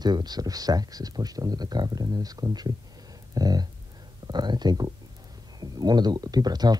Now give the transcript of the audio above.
Do with sort of sex is pushed under the carpet in this country. I think one of the people are talking.